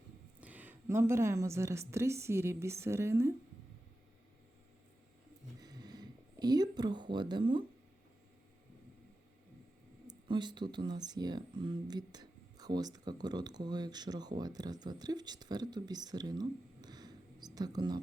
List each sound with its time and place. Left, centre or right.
0.3 s a woman's voice: centre
5.5 s a sound: centre
10.1 s speech: centre